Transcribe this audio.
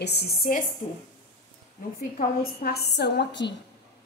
Esse cesto, não fica um espação aqui.